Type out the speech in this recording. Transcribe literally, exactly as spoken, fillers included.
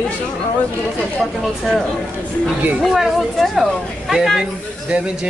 Bitch, I always want to go to a fucking hotel. You gay. Who at a hotel? Devin, Devin J.